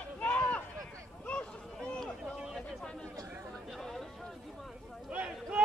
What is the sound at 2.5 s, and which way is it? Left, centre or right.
Chatter, centre.